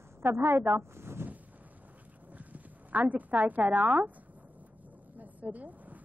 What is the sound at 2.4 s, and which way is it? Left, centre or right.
Speech, right.